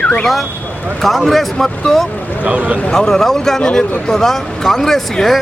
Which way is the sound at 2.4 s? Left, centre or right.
Right.